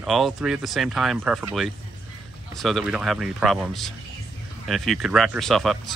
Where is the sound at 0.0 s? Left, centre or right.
Centre.